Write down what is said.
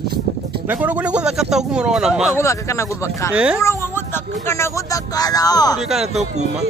Na kũndũ nĩ gũthaka ta ũguo mũrona ma. Gũthaka kana gũthakara. Eh? Ũrauga gũthaka kana gũthakara. Ndiũĩ kana tũkuma.